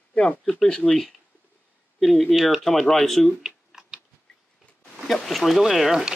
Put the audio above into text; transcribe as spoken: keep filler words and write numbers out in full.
Yeah, just basically getting the air to my dry suit. Yep, just regular air.